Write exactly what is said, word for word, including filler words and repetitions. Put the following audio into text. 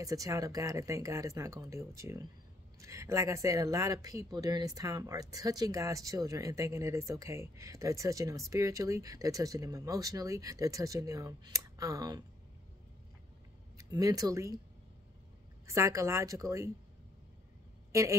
It's a child of God and think God is not gonna deal with you. Like I said, a lot of people during this time are touching God's children and thinking that it's okay. They're touching them spiritually. They're touching them emotionally. They're touching them um, mentally, psychologically. And